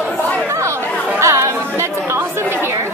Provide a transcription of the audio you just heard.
Oh, that's awesome to hear.